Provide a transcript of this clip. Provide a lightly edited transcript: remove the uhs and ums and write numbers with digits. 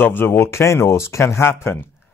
Of the volcanoes can happen.